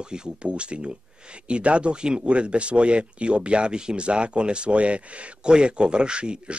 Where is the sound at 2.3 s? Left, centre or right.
Right.